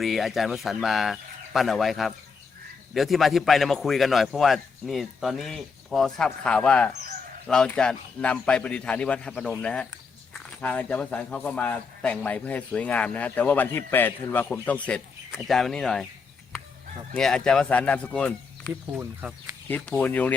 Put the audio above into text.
รีอาจารย์วสันต์มาปั้นเอาไว้ครับ เดี๋ยวที่มาที่ไปเนี่ยมาคุยกันหน่อยเพราะว่านี่ตอนนี้พอทราบข่าวว่า เราจะนำไปประดิษฐานที่วัดธาตุพนมนะฮะ ทางอาจารย์วสันต์เขาก็มาแต่งใหม่เพื่อให้สวยงามนะฮะแต่ว่าวันที่8ธันวาคมต้องเสร็จ อาจารย์มานี่หน่อย เนี่ยอาจารย์วสันต์นามสกุล ที่พูนครับ ทิศภูลอยู่